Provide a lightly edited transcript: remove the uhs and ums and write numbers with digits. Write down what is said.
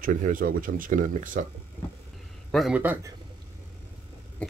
In here as well, which I'm just going to mix up. Right, and we're back.